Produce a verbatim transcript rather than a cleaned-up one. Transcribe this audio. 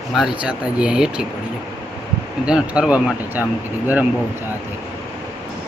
મારી ચા તો હજી અહીં હેઠી પડી છે. તેને ઠરવા માટે ચા મૂકી હતી, ગરમ બહુ ચા હતી.